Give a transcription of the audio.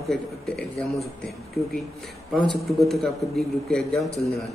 आपके एग्जाम हो सकते हैं, क्योंकि 5 अक्टूबर तक आपके डी ग्रुप के एग्जाम चलने वाले।